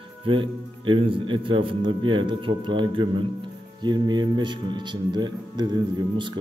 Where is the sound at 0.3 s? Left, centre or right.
Right.